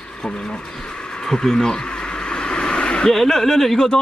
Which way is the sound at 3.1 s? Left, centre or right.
Centre.